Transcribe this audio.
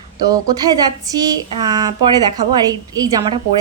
তো কোথায় যাচ্ছি পরে দেখাবো। আর এই জামাটা পরে।